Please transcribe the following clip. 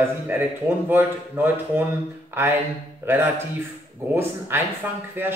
7 Elektronenvolt Neutronen einen relativ großen Einfangquerschnitt.